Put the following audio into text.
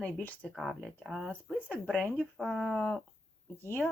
Найбільш цікавлять. Список брендів є.